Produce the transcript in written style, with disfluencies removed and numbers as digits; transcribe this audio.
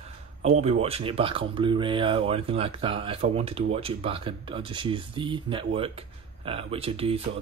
I won't be watching it back on Blu-ray or anything like that. If I wanted to watch it back, I'd just use the network, which I do. So.